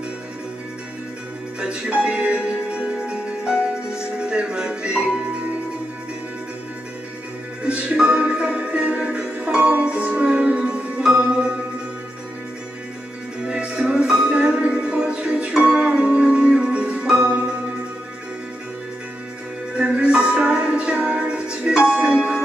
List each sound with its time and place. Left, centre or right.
1.6 s music: right
7.6 s music: right
13.5 s music: centre
19.8 s music: right